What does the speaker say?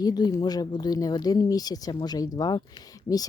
Їду і може буду і не один місяць, а може й 2 місяці.